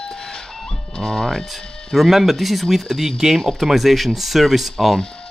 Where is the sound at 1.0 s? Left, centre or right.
Left.